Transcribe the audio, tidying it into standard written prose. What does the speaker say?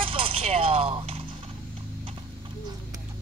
Triple kill.